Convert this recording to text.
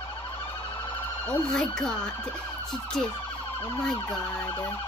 Oh my god. He just, oh my god.